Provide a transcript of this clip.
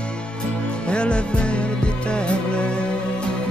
E le verdi terre.